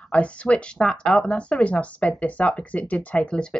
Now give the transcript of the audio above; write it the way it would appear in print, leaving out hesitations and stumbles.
I switched that up, and that's the reason I've sped this up, because it did take a little bit